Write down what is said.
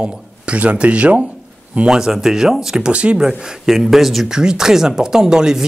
Plus intelligents, moins intelligents, ce qui est possible. Il y a une baisse du QI très importante dans les